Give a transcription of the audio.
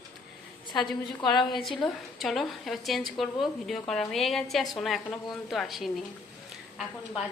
সাজুগুজু করা হয়েছিল, চলো এবার চেঞ্জ করব। ভিডিও করা হয়ে গেছে, আর সোনা এখনও পর্যন্ত আসেনি। এখন বাজে।